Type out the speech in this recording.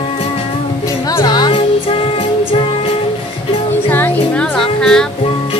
อิ่มแล้วเหรอ พี่ช้างอิ่มแล้วเหรอครับ